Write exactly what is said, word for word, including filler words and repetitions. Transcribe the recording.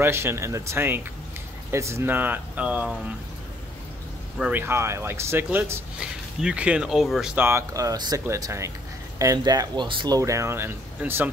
In the tank, it's not um, very high. Like cichlids, you can overstock a cichlid tank, and that will slow down and, and sometimes.